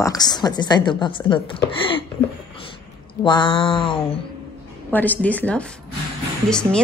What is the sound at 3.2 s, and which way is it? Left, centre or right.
Speech, centre.